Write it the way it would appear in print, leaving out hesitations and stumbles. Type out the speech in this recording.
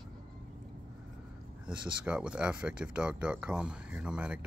This is Scott with affectivedog.com, your nomadic